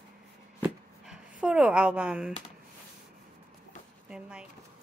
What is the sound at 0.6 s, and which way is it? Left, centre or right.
Chopping, centre.